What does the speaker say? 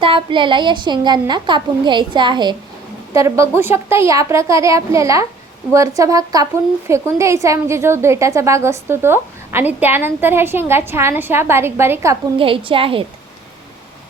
आता आपल्याला या शेंगांना कापून घ्यायचं आहे. तर बघू शकता, या प्रकारे आपल्याला वरचा भाग कापून फेकून द्यायचा आहे, म्हणजे जो देठाचा भाग असतो तो. आणि त्यानंतर ह्या शेंगा छान अशा बारीक बारीक कापून घ्यायच्या आहेत.